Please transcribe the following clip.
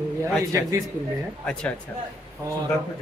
हो गया, ये जगदीशपुर में है। अच्छा अच्छा। और।